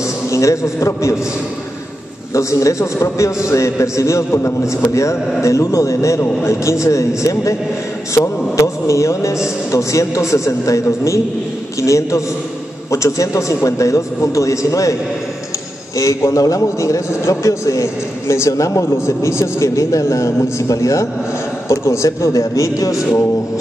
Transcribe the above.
Ingresos propios. Los ingresos propios percibidos por la municipalidad del 1 de enero al 15 de diciembre son 2.262.852.19. Cuando hablamos de ingresos propios, mencionamos los servicios que brinda la municipalidad por concepto de arbitrios o